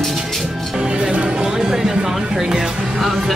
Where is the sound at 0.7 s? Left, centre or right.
Right.